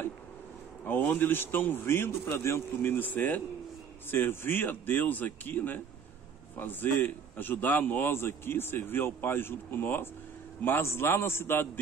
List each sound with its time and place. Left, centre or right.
0.8 s a man's voice: left
2.9 s a man's voice: left